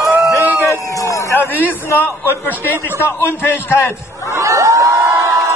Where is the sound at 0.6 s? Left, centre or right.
Left.